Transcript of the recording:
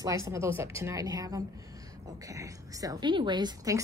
Slice some of those up tonight and have them. Okay, so anyways, thanks.